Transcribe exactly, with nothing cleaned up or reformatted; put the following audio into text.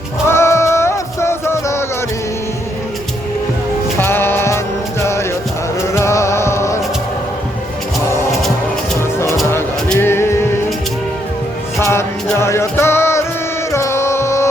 앞서서 나가니 산자여 따르라. 앞서서 나가니 산자여 따르라.